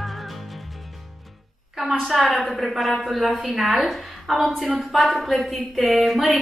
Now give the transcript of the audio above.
Cam așa arată preparatul la final. Am obținut 4 clătite mărite.